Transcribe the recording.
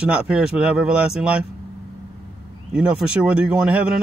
Should not perish but have everlasting life? You know for sure whether you're going to heaven or